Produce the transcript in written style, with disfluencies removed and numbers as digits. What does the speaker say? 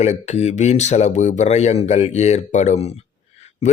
வீண் செலவு விரயங்கள் ஏற்படும்.